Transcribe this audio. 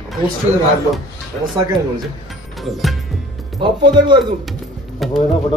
Post ചെയ്ത് മാറുമ്പോ റസാക്കാൻ വിളിച്ചു. അപ്പോഴത്തേക്ക് വരുന്നു.